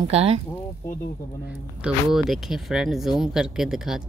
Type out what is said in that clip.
का है वो पौधों का बना हुआ। तो वो देखें फ्रेंड, जूम करके दिखा।